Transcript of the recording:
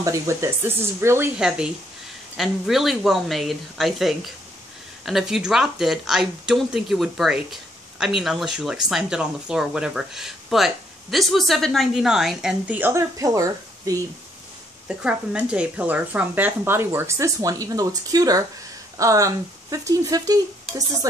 Somebody with this. This is really heavy and really well made, I think. And if you dropped it, I don't think it would break. I mean, unless you like slammed it on the floor or whatever. But this was $7.99, and the other pillar, the Crapamente pillar from Bath and Body Works, this one, even though it's cuter, $15.50. This is